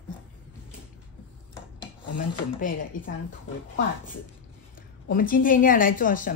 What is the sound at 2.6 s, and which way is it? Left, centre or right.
Speech, left.